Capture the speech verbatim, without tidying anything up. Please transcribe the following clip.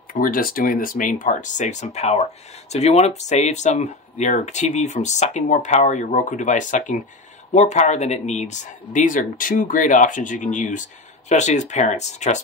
We're just doing this main part to save some power. So if you want to save some your T V from sucking more power, your Roku device sucking more power than it needs, these are two great options you can use, especially as parents. Trust